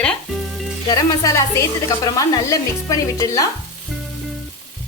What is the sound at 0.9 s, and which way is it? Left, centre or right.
Speech, left.